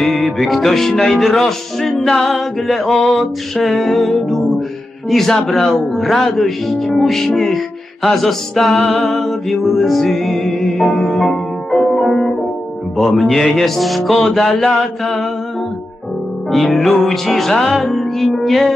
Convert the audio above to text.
Gdyby ktoś najdroższy nagle odszedł i zabrał radość, uśmiech, a zostawił łzy. Bo mnie jest szkoda lata i ludzi żal i nie.